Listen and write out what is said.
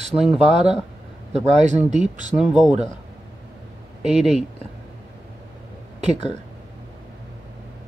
Sling Vada, The Rising Deep, Slim Voda. 8-8. Kicker.